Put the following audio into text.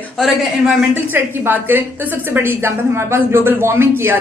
और अगर environmental threat की बात करें तो सबसे बड़ी एग्जांपल हमारे पास ग्लोबल वार्मिंग की।